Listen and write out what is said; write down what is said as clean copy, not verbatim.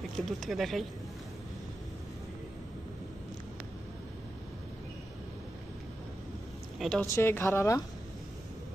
একটু দূর থেকে দেখাই। এটা হচ্ছে ঘাড়ারা।